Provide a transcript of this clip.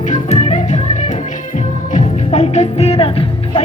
పైకెత్తిన.